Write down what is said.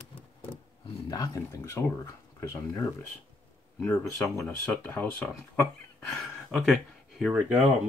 I'm knocking things over because I'm nervous. I'm nervous I'm going to set the house on fire. Okay, here we go. I'm